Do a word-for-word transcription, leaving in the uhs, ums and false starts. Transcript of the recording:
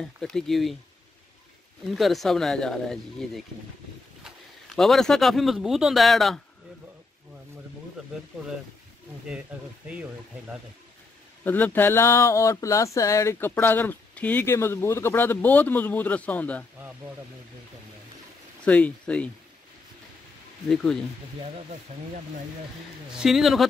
इकट्ठी की हुई, इनका रस्सा बनाया जा रहा है जी। ये देखें बाबा, रस्सा काफ़ी मजबूत होता है अड़ा। मजबूत बिल्कुल, जे अगर सही होए थैला ते। मतलब थैला और प्लस है कपड़ा अगर ठीक है, मजबूत कपड़ा, तो बहुत मजबूत रस्सा होंदा है। हाँ, बड़ा मजबूत होंदा है। सही सही, देखो जी। ज़्यादातर सनी दा बनाई दा सी। सीनी तुहानू।